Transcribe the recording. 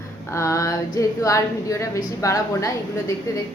যেহেতু আর ভিডিওটা বেশি বাড়াবো না, এগুলো দেখতে দেখতে।